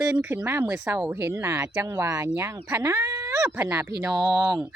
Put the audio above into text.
ตื่นขึ้นมามื้อเช้าเห็นหน้าจั่งว่ายังพะนาพะนาพี่น้อง